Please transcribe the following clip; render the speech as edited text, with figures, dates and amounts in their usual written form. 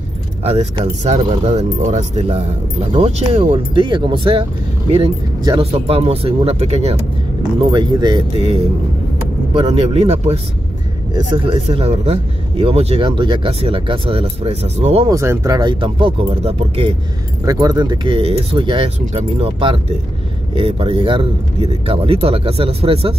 A descansar, ¿verdad? En horas de la noche o el día, como sea. Miren, ya nos topamos en una pequeña nube allí de bueno, nieblina, pues. Esa es la verdad. Y vamos llegando ya casi a la Casa de las Fresas. No vamos a entrar ahí tampoco, ¿verdad? Porque recuerden de que eso ya es un camino aparte. Para llegar cabalito a la Casa de las Fresas.